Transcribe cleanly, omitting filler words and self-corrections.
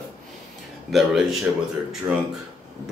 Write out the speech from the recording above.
That relationship with her drunk